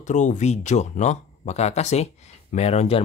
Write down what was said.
Through video, no? Baka kasi meron dyan.